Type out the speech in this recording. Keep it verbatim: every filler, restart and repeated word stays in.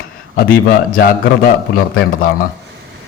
അതീവ ജാഗ്രത പുലർത്തേണ്ടതാണ്.